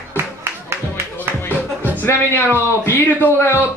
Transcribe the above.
ちなみにビール島だよ。